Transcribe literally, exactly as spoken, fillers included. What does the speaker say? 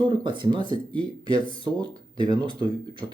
сорок ват, сімнадцять і п'ятсот дев'яносто чотири.